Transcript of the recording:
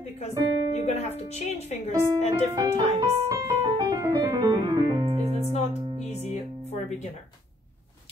Because you're gonna have to change fingers at different times. And it's not easy for a beginner.